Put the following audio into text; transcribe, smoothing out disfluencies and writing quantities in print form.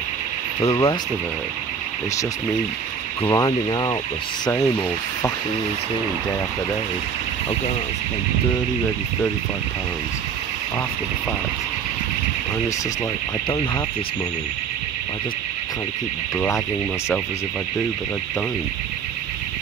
For the rest of it, it's just me grinding out the same old fucking routine day after day. I'll go out and spend 30, maybe £35 after the fact. And it's just like, I don't have this money. I just kind of keep blagging myself as if I do, but I don't.